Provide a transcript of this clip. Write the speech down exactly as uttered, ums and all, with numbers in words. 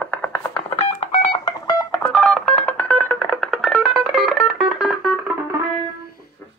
(no speech)